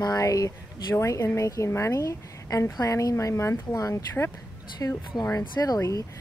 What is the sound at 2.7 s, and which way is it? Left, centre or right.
Speech, left.